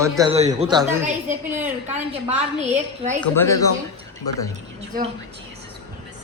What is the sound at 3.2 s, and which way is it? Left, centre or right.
Speech, centre.